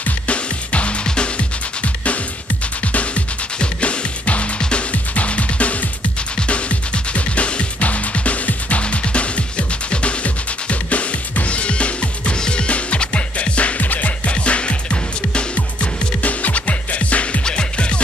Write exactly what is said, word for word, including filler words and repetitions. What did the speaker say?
(no speech)